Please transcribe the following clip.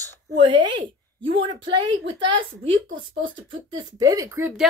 Well, hey, you want to play with us? We're supposed to put this baby crib down.